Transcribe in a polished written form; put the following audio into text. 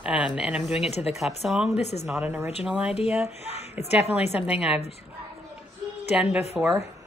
And I'm doing it to the cup song. This is not an original idea. It's definitely something I've done before.